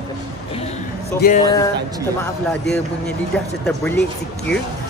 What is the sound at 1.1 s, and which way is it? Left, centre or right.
Speech, left.